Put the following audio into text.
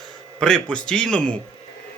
При постійному.